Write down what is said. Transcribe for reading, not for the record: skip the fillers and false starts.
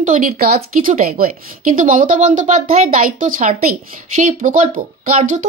তৈরির কাজ কিছুটা এগোয়, কিন্তু মমতা বন্দ্যোপাধ্যায়ের দায়িত্ব ছাড়তেই সেই প্রকল্প কার্যত